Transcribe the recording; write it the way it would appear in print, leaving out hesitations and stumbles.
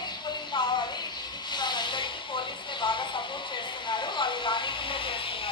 Polling కావాలి. TDP వాళ్ళందరికీ పోలీసులే బాగా సపోర్ట్ చేస్తున్నారు, వాళ్ళు రానికుండా చేస్తున్నారు.